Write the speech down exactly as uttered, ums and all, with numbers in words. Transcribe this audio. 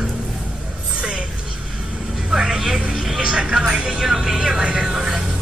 Sí. Bueno, y él me quería sacar a bailar, yo no quería bailar con él.